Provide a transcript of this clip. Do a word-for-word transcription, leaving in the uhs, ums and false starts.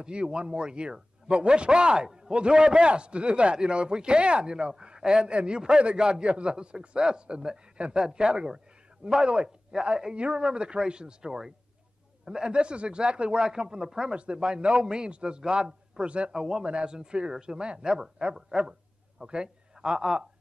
You one more year. But we'll try. We'll do our best to do that, you know, if we can, you know. And, and you pray that God gives us success in, the, in that category. And by the way, I, you remember the creation story. And, and this is exactly where I come from the premise that by no means does God present a woman as inferior to a man. Never, ever, ever. Okay? Uh, uh,